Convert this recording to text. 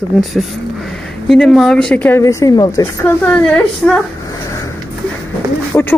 Tadını istiyorsun? Yine mavi şeker vs mi alacağız? Çikolata şuna. O çok.